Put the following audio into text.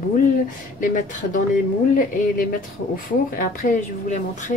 Boules, les mettre dans les moules et les mettre au four. Et après, je vous les montrer.